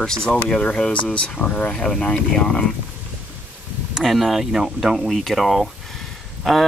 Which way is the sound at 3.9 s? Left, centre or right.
Centre.